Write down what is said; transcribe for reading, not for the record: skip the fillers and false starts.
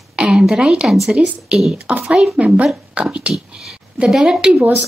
And the right answer is A, a 5-member committee. The directive was